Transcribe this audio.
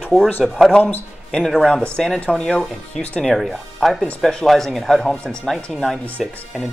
Tours of HUD homes in and around the San Antonio and Houston area. I've been specializing in HUD homes since 1996, and in